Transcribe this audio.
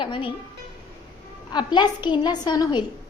प्रमाणे आपल्या स्किनला सहन होईल.